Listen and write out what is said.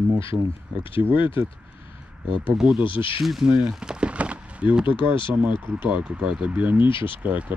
Motion Activated, погодозащитные. И вот такая самая крутая какая-то бионическая.